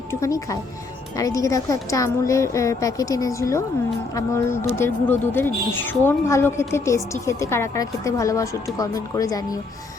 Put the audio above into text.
একটুখানি খায়। আর এদিকে দেখো একটা আমুলের প্যাকেট এনেছিল, আমুল দুধের গুঁড়ো দুধের, ভীষণ ভালো খেতে, টেস্টি খেতে। কারা কারা খেতে ভালোবাসো একটু কমেন্ট করে জানিও।